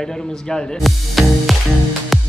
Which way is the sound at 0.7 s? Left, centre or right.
Centre.